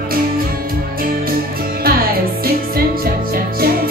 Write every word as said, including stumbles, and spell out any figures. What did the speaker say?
Five, six, and cha-cha-cha.